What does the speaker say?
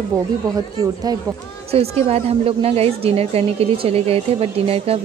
वो भी बहुत क्यूट था। सो उसके बाद हम लोग ना गाइस डिनर करने के लिए चले गए थे, बट डिनर का।